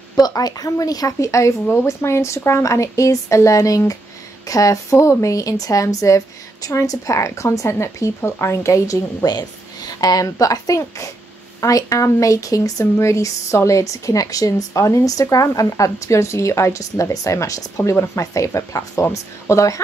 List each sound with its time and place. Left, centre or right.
0.1 s speech: left
9.2 s speech: left